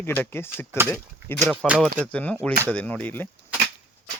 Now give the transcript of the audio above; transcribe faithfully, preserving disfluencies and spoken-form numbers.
ಗಿಡಕ್ಕೆ ಸಿಗ್ತದೆ, ಇದರ ಫಲವತ್ತತೆಯನ್ನು ಉಳಿತದೆ. ನೋಡಿ ಇಲ್ಲಿ.